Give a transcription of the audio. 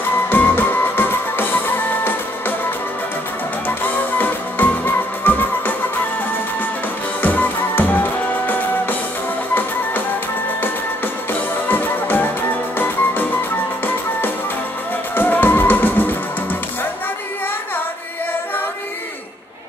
(no speech)